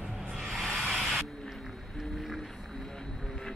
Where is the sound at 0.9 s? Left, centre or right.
Centre.